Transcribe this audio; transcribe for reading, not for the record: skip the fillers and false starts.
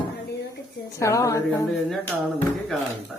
രണ്ടുപേര് കണ്ടു കഴിഞ്ഞാൽ കാണുന്നെങ്കിൽ കാണണ്ട.